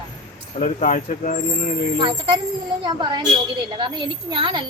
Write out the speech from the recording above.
അല്ല, ഒരു കാഴ്ചക്കാരി എന്ന നിലയിൽ. കാഴ്ചക്കാരെന്നില്ല ഞാൻ പറയാൻ യോഗ്യതയില്ല. കാരണം എനിക്ക് ഞാനല്ല.